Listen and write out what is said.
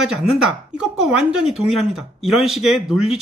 하지 않는다. 이것과 완전히 동일합니다. 이런 식의 논리적